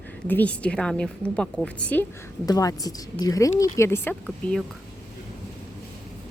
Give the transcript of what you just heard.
200 грамів в упаковці, 22 гривні 50 копійок.